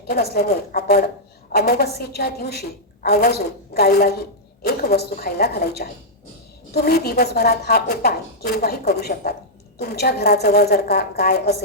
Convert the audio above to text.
नसल्यामुळे आपण अमावस्येच्या दिवशी आवर्जून गायीलाही एक वस्तू खायला घालायची आहे. तुम्ही दिवसभरात हा उपाय केव्हाही करू शकतात. तुमच्या घराजवळ जर का गाय असेल.